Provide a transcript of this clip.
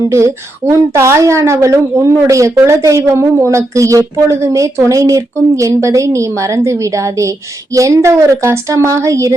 உன் தாயானவளும் உன்னுடைய குலதெய்வமும் உனக்கு எப்பொழுதுமே துணை நிற்கும் என்பதை நீ மறந்து விடாதே. எந்த ஒரு கஷ்டமாக